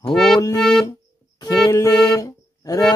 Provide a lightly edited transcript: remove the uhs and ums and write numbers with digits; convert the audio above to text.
होली खेले।